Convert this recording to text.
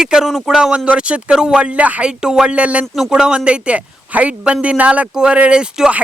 ಈ ಕರುನು ಕೂಡ 1 ವರ್ಷದ ಕರು, ಒಳ್ಳೆ ಹೈಟು ಒಳ್ಳೆ ಲೆಂತ್ನು ಕೂಡ ಒಂದೈತೆ. ಹೈಟ್ ಬಂದು 4.5 ಅಷ್ಟು.